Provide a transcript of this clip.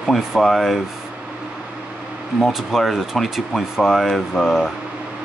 0.5 multipliers of 22.5.